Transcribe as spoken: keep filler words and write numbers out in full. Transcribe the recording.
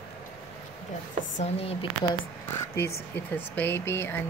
That's sunny because this it is baby and.